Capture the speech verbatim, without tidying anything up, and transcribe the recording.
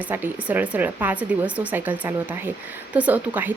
साठी सरळ सरळ पाच दिवस तो सायकल चालवत आहे. तसं तू काही.